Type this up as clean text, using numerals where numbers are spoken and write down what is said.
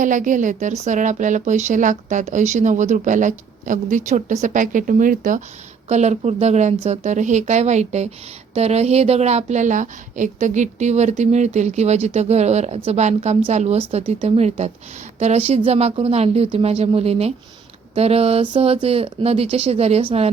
घ्यायला गेले तर सरळ आपल्याला पैसे लागतात. 80-90 रुपयाला अगदी छोटंसं पॅकेट मिळतं कलरफुल दगडांचं. तर हे काय वाईट आहे. तर हे दगडं आपल्याला एक तर गिट्टीवरती मिळतील किंवा जिथं घराचं बांधकाम चालू असतं तिथं मिळतात. तर अशीच जमा करून आणली होती माझ्या मुलीने. तर सहज नदीच्या शेजारी असणाऱ्या.